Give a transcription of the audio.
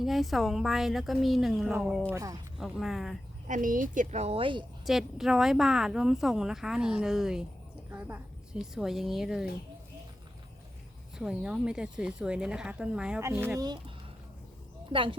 ได้สองใบแล้วก็มีหนึ่งหลอด ค่ะ ออกมา อันนี้700 700 บาทรวมส่งนะคะนี่เลย 700 บาท สวยๆอย่างนี้เลย สวยเนาะไม่แต่สวยๆเลยนะคะ ต้นไม้รอบ อัน นี้แบบ นี้ด่าง